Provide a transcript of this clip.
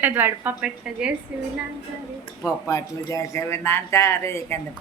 వాడు పప్పెట్ట చేసి వినాచారి. పప్పట్లు చేసేవి నాంచారి. కంది.